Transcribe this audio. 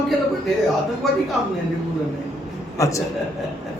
केलं, पण हे आतंकवादी काम नाही, निर्मूलन नाही. अच्छा.